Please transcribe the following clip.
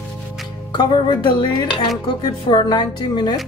Cover with the lid and cook it for 90 minutes.